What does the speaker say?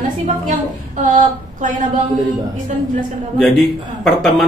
Sih Bang yang klien Abang itu jelaskan Abang? Jadi pertemanan.